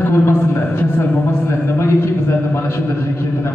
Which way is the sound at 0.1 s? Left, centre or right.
Left.